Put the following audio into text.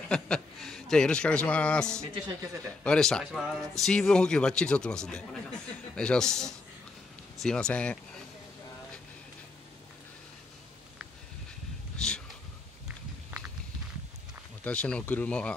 じゃあよろしくお願いします。熱中症に気をつけて。わかりました。水分補給バッチリ取ってますんで。お願いします。すいません。私の車は。